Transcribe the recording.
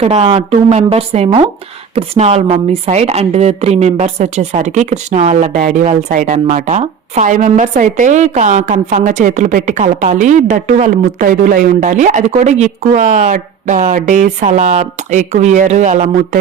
ఇక్కడ 2 మెంబర్స్ ఏమో కృష్ణ వాళ్ళ mummy side and 3 members వచ్చేసరికి కృష్ణ వాళ్ళ డాడీ వాళ్ళ సైడ్ అనమాట. 5 మెంబర్స్ అయితే కన్ఫామ్ గా చేతులు పెట్టి కలపాలి. దట్ వాళ్ళు ముత్తైదులు అయి ఉండాలి. అది కూడా ఎక్కువ డేస్ అలా ఎక్కువ ఇయర్ అలా.